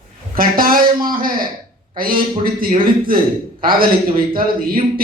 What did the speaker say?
கட்டாயமாக கையை பிடித்து இழுத்து காதலிக்க வைத்தால் அது.